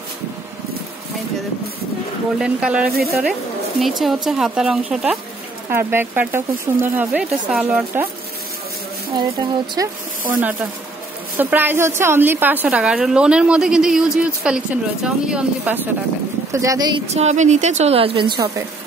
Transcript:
এই যে দেখুন গোল্ডেন কালারের ভিতরে, নিচে হচ্ছে হাতার অংশটা, আর ব্যাক পার্টটা খুব সুন্দর হবে। এটা সালোয়ারটা আর এটা হচ্ছে ওড়নাটা। তো প্রাইস হচ্ছে অনলি 500 টাকা। আর লোনের মধ্যে কিন্তু huge huge collection রয়েছে, অনলি 500 টাকা। তো যাদের ইচ্ছা হবে নিতে চলে আসবেন শপে।